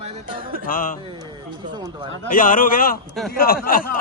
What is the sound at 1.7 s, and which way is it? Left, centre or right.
Speech, centre.